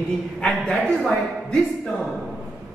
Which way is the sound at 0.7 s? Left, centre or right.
Centre.